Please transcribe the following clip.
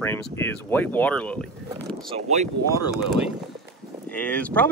Frames is white waterlily. So white waterlily is probably